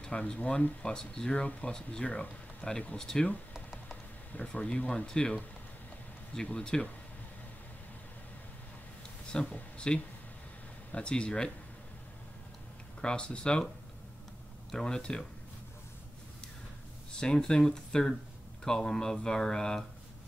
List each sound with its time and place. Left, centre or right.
0.0 s speech: centre
0.8 s speech: centre
4.3 s speech: left
9.5 s speech: left
13.0 s speech: centre
14.7 s speech: centre
17.1 s speech: centre